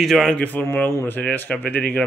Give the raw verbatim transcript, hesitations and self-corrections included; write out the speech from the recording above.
Video anche Formula uno, se riesco a vedere i Gran